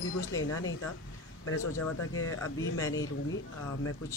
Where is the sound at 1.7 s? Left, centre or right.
Left.